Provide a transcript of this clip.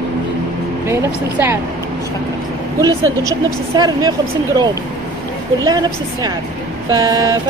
هي نفس السعر، مش فاكره. كل السندوتشات نفس السعر، 150 جرام كلها نفس السعر.